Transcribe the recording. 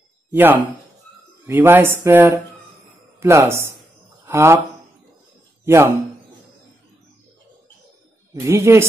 M Vy square plus half m Vz.